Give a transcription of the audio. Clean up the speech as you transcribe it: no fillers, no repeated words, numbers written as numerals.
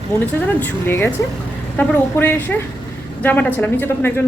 মনে হচ্ছে যেন ঝুলে গেছে। তারপরে ওপরে এসে জামাটা ছিলাম, নিচে তখন একজন।